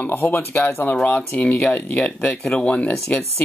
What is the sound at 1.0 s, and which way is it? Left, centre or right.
Speech, left.